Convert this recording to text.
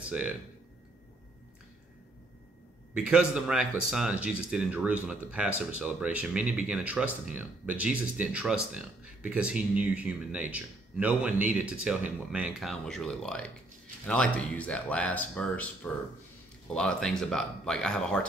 Said. Because of the miraculous signs Jesus did in Jerusalem at the Passover celebration, many began to trust in him. But Jesus didn't trust them because he knew human nature. No one needed to tell him what mankind was really like. And I like to use that last verse for a lot of things about, like, I have a hard